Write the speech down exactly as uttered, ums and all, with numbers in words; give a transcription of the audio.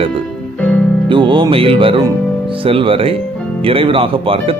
இவ்வுவமையில் வரும் செல்வரை இறைவனாக பார்க்க.